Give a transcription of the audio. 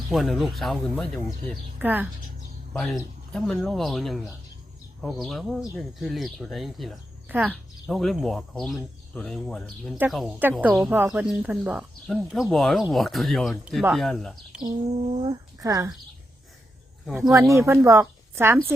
พวกนั้นลูกสาวขึ้นมาจากกรุงเทพ ค่ะ ไปถ้ามันเราเว้าหยังล่ะ เขาก็ว่าโอ้ยจะคือเลขตัวใดจังซี่ล่ะ ค่ะ เราก็เลยบอกเขามันตัวใดงวดน่ะมัน จัก เก้า จักโตพอเพิ่นบอก มันเราบอกตัวเดียวเตี้ยนล่ะ โอ้ค่ะงวดนี้เพิ่นบอก34